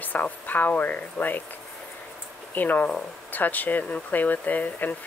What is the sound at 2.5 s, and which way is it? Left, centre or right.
Speech, left.